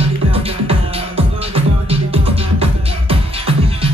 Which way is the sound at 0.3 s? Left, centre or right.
Centre.